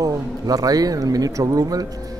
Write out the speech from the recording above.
Larraín, el ministro Blumel.